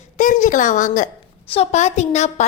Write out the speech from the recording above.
தெரிஞ்சுக்கலாம் வாங்க. ஸோ பார்த்தீங்கன்னா